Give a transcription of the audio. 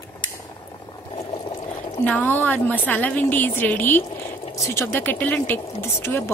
Now our masala bhindi is ready. Switch off the kettle and take this to a bowl.